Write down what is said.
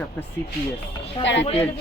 আপনার সিপিএস।